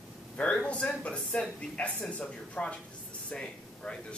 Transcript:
variables in, but the essence of your project is the same, right?